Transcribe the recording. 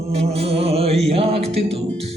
Як ты тут?